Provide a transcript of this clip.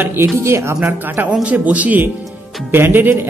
আর এটিকে আপনার কাটা অংশে বসিয়ে ব্যান্ডেডের।